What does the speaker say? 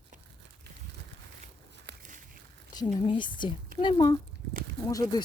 Чи на місці? Нема. Може, десь.